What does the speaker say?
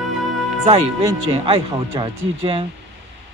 在温泉爱好者之间。